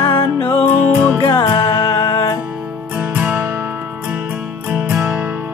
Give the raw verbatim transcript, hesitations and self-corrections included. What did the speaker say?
I know God.